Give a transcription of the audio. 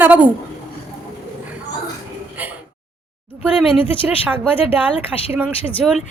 বাবু। দুপুরে মেনুতে ছিল শাক ভাজা, ডাল, খাসির মাংসের ঝোল।